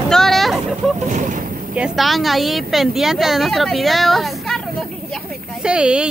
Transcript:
Que están ahí pendientes de nuestros videos. Sí.